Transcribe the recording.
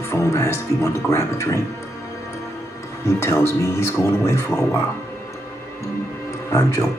Phone, I asked if he wanted to grab a drink. He tells me he's going away for a while. I joke.